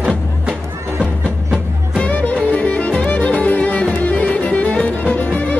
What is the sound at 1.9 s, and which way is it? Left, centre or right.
Music, left.